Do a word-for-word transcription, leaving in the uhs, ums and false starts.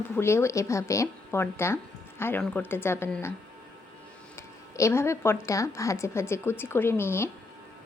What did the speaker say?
ভুলেও এভাবে পর্দা আয়রন করতে যাবেন না। এভাবে পর্দা ভাজে ভাজে কুচি করে নিয়ে।